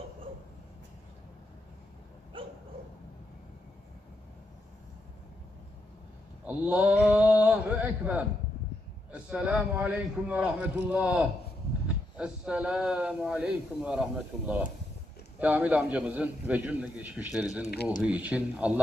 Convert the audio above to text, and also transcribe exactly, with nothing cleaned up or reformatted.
Allahu Ekber. Esselamu Aleyküm ve Rahmetullah. Esselamu Aleyküm ve Rahmetullah. Kamil amcamızın ve cümle geçmişlerimizin ruhu için Allah.